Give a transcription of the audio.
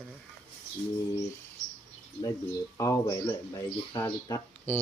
มีใบเบือเป้าใบเนี่ยใบยูคาลิปตัส